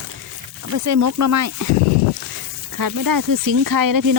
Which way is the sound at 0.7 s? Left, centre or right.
Right.